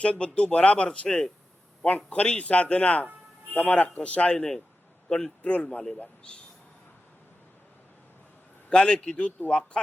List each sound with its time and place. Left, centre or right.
0.0 s speech: left
1.0 s a man's voice: centre
2.0 s speech: left
5.4 s a man's voice: left
5.6 s a man's voice: centre
8.7 s a man's voice: centre